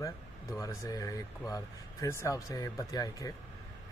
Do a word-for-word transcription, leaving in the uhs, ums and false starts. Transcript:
दोबारा से एक बार फिर से आपसे बतियाए के।